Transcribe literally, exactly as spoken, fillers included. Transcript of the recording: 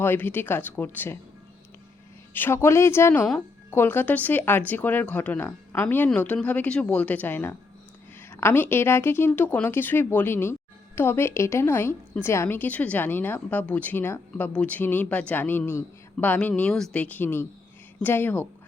ভয়ভীতি কাজ করছে। সকলেই জানো কলকাতার সেই আরজিকরের ঘটনা। আমি আর নতুনভাবে কিছু বলতে চাই না। আমি এর আগে কিন্তু কোনো কিছুই বলিনি। তবে এটা নয় যে আমি কিছু জানি না বা বুঝি না বা বুঝিনি বা জানিনি বা আমি নিউজ দেখিনি। যাই হোক।